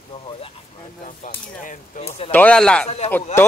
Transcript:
No jodas, Toda la.